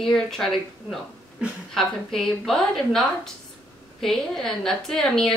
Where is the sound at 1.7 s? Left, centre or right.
Centre.